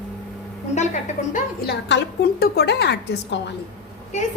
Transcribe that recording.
ఉండలు కట్టకుండా ఇలా కలుపుకుంటూ కూడా యాడ్ చేసుకోవాలి. ఒకేసారి.